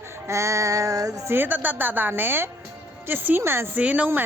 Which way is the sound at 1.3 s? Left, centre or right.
Right.